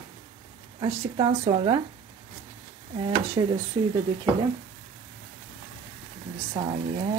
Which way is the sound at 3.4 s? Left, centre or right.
Centre.